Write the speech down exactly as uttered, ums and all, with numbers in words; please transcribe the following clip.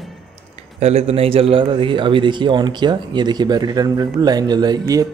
पहले तो नहीं जल रहा था, देखिए अभी देखिए ऑन किया, ये देखिए बैटरी टर्मिनल पर लाइन जल रहा है। ये।